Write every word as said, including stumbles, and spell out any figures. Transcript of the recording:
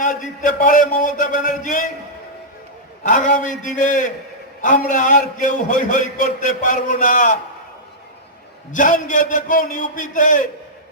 জিততে পারে মমতা ব্যানার্জি, আগামী দিনে আমরা আর কেউ হই হই করতে পারবো না। যান গিয়ে দেখুন ইউপিতে।